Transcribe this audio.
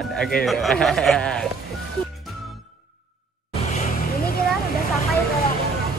Oke. Ini kita sudah sampai kayaknya.